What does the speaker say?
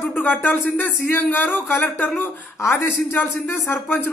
దుడ్డు కట్టాల్సిందే, సీఎం గారు కలెక్టర్లు ఆదేశించాల్సిందే, సర్పంచ్.